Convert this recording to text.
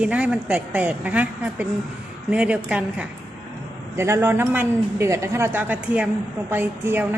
นะให้มันแตกๆนะคะให้เป็นเนื้อเดียวกันค่ะ เดี๋ยวเรารอน้ำมันเดือดนะคะ เราจะเอากระเทียมลงไปเจียวนะ